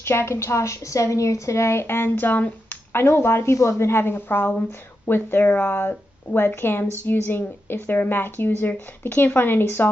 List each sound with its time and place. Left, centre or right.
0.0 s a woman's voice: left